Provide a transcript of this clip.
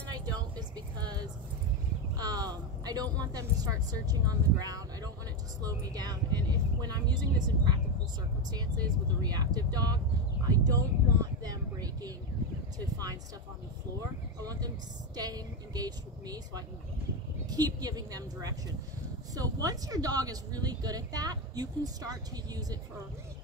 I don't is because I don't want them to start searching on the ground. I don't want it to slow me down. And when I'm using this in practical circumstances with a reactive dog, I don't want them breaking to find stuff on the floor. I want them staying engaged with me so I can keep giving them direction. So once your dog is really good at that, you can start to use it for